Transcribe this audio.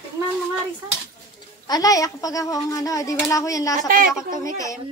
Tikman mo nga, Risa. Alay, ako pag ako ang ano, di wala ko yung lasa pag ako tumikim.